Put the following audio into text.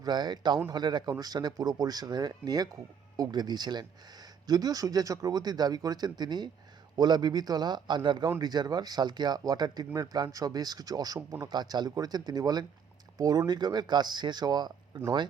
রায় town হলের এক অনুষ্ঠানে পুরো পরিসরে নিয়ে খুব উগরে দিয়েছিলেন। যদিও সুজয় চক্রবর্তী দাবি করেছেন তিনি Ola Bibitala underground reservoir, Salkia water treatment plant সহ বেশ কিছু অসম্পূর্ণ কাজ চালু করেছেন। তিনি বলেন, পৌর নিগমের কাজ শেষ হওয়া নয়।